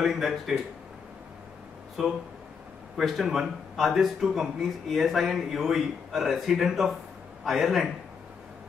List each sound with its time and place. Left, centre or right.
0.0 s speech: centre
2.0 s speech: centre